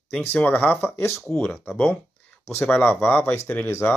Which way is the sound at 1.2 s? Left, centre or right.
Centre.